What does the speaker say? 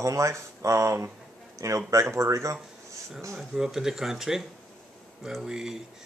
Home life, back in Puerto Rico? Well, I grew up in the country where we